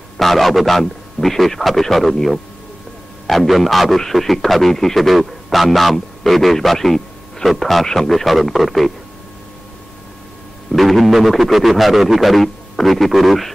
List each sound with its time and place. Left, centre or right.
0.2 s a man's voice: centre
7.8 s speech: centre
8.1 s a man's voice: centre
10.7 s a man's voice: centre